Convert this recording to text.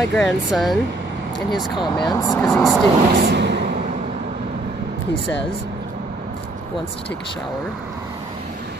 My grandson and his comments, because he stinks, he says, wants to take a shower.